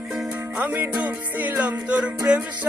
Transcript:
আমি ডুবছিলাম তোর প্রেম।